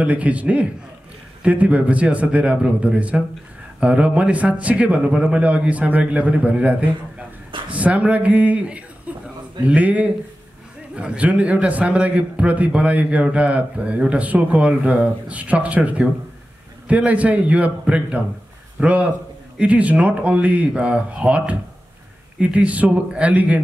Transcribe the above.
खिच्ने त्यति भएपछि असाध्यै राम्रो हुँदो रहेछ। र मैले साँच्चीकै भन्नुपर्दा मैले अघि साम्राज्ञीलाई पनि भनिरहेको थिएँ, साम्राज्ञीले जुन एउटा साम्राज्ञीप्रति बनाइएको एउटा so called structure थियो, त्यसलाई चाहिँ you have breakdown. Raw it is not only hot, it is so elegant.